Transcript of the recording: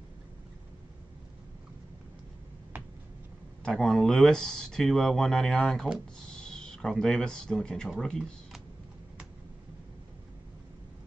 Tyquan Lewis to 199 Colts. Carlton Davis, Dylan Cantrell rookies.